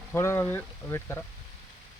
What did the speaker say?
थोडा वेळ वेट करा.